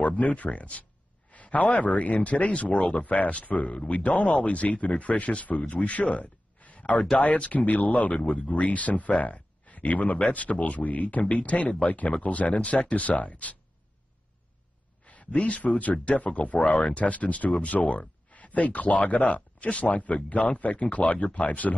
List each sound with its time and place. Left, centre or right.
0.0 s speech: left
3.7 s speech: left
15.0 s speech: left